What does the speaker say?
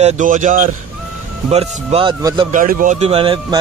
2000 वर्ष बाद मतलब गाड़ी बहुत ही